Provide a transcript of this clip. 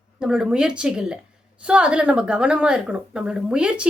நம்மளோட முயற்சிகளில். ஸோ அதில் நம்ம கவனமாக இருக்கணும். நம்மளோட முயற்சி.